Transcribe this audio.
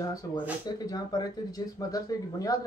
जहाँ से वो रहते थे, जहाँ पर रहते थे, जिस मदरसे की बुनियाद।